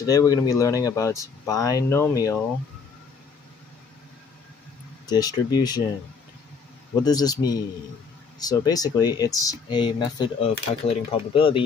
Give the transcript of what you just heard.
Today we're going to be learning about binomial distribution. What does this mean? So basically, it's a method of calculating probability.